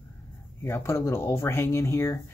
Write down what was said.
Here, I'll put a little overhang in here.